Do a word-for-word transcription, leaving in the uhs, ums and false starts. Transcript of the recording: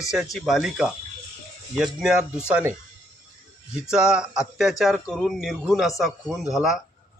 वर्षाची बालिका यज्ञा दुसाने हिचा अत्याचार करून निर्घृण असा खून झाला.